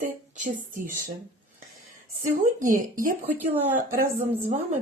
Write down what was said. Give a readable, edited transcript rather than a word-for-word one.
Частіше. Сьогодні я б хотіла разом з вами